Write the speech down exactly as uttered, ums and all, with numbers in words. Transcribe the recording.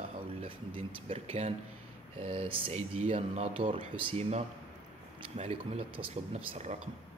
أو في مدينة بركان، آه، السعيدية، الناظور، الحسيمة، ما عليكم إلا اتصلوا بنفس الرقم.